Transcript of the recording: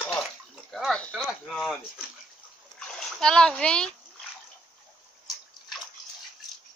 Ó, aquela grande. Ela vem.